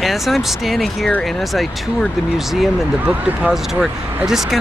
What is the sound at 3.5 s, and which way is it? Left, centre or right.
Speech, centre.